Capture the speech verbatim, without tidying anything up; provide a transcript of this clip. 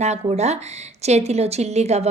కూడా చేతిలో చిల్లి గవ్వ.